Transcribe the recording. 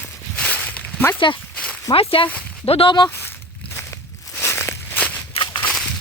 Мася, Мася, додому.